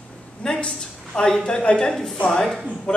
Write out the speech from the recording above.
Next, I identified what